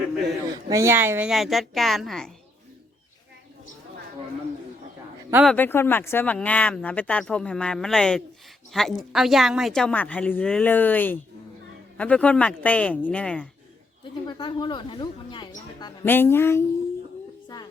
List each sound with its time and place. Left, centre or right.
0.7 s speech: centre
5.3 s speech: centre
5.5 s speech: centre
14.0 s a woman's voice: centre